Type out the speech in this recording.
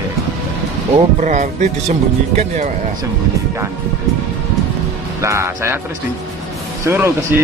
Oh, berarti disembunyikan ya, Pak ya? Disembunyikan. Nah, saya terus disuruh ke sini.